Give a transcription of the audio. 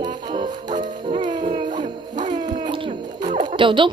Don't.